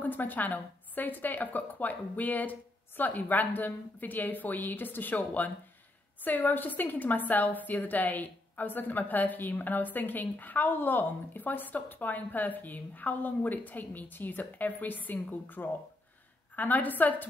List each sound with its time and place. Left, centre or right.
0.0 s a woman's voice: left